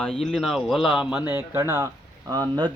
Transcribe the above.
ಇಲ್ಲಿನ ಹೊಲ, ಮನೆ, ಕಣ, ನದಿ.